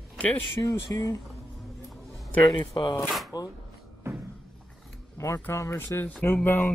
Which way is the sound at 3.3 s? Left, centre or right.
Left.